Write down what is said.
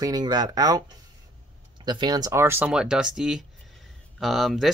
Cleaning that out. The fans are somewhat dusty. This